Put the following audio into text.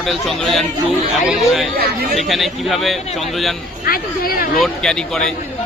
Model Chandrayaan 2 এবং সেখানে কিভাবে চন্দ্রযান লোড ক্যারি করে।